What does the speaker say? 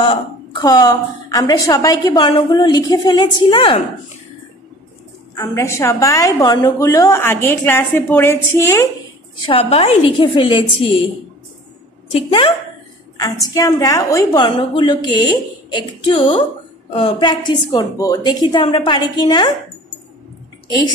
খ। আমরা সবাই কি বর্ণগুলো লিখে ফেলেছিলাম? আমরা সবাই বর্ণগুলো আগে ক্লাসে পড়েছি, সবাই লিখে ফেলেছি, ঠিক না? আজকে আমরা ওই বর্ণগুলোকে একটু প্র্যাকটিস করব, দেখি তো আমরা পারি কি না। এই।